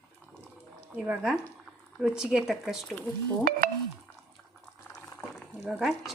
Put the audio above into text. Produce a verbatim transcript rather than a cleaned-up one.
ಇವಾಗ ರುಚಿಗೆ ತಕ್ಕಷ್ಟು ಉಪ್ಪು. ಇವಾಗ.